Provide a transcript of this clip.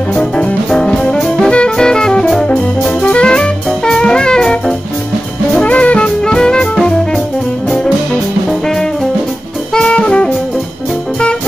(no speech)